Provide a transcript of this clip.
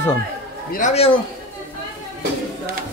Mira, viejo.